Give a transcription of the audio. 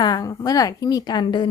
าง เมื่อไหร่ที่มีการเดิน